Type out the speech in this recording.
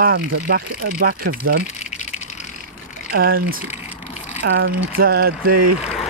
Land at back of them, and the